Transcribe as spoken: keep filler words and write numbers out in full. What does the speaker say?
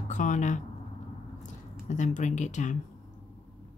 Corner, and then bring it down.